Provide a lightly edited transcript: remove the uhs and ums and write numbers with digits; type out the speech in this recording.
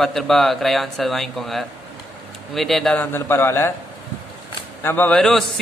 10 ரூபா க்ரையான்ஸ் அது வாங்கிக்கோங்க. உங்கள்கிட்ட எதாவது இருந்தாலும் பரவாயில்ல. நம்ம வெறும்.